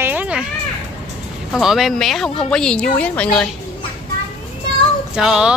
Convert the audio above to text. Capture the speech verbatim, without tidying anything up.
Bé nè. Không hỏi em bé không không có gì vui hết mọi người. Trời.